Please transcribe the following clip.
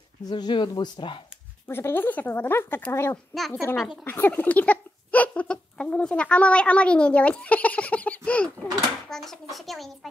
Заживет быстро. Вы же привезли святую воду, да? Как говорил ветеринар. Так будем сегодня омовение делать. Главное, чтобы не зашипело и не.